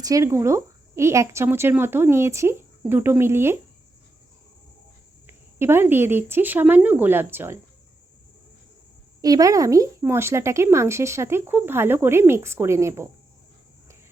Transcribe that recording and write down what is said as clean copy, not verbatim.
মরিচের গুঁড়ো এই 1 চামচের মতো নিয়েছি, দুটো মিলিয়ে। এবার দিয়ে দিচ্ছি সামান্য গোলাপ জল। এবার আমি মশলাটাকে মাংসের সাথে খুব ভালো করে মিক্স করে নেব।